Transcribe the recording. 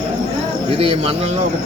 ఇది ఈ మండలంలో ఒక